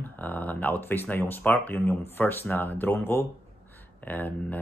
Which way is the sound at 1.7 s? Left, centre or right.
Left.